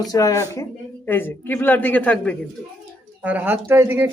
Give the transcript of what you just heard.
রাখি, এই যে কিবলার দিকে থাকবে কিন্তু, আর হাতটা এদিকে।